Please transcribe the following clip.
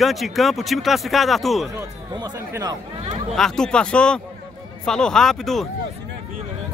Gigante em campo, time classificado, Arthur. Vamos à semifinal. Arthur passou, falou rápido.